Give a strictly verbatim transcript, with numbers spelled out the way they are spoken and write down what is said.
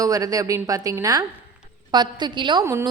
வருது அப்படின்னு பார்த்தீங்கன்னா பத்து கிலோ முந்நூறு.